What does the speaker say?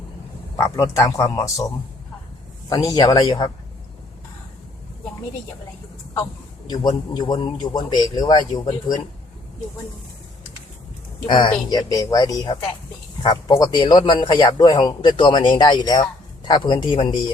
ปรับรถตามความเหมาะสม ตอนนี้เหยียบอะไรอยู่ครับ ยังไม่ได้เหยียบอะไรอยู่เอา อยู่บนเบรกหรือว่าอยู่บนพื้น อยู่บนเบรก เหยียบเบรกไว้ดีครับ แตะเบรก ครับ ปกติรถมันขยับด้วยตัวมันเองได้อยู่แล้ว ถ้าพื้นที่มันดี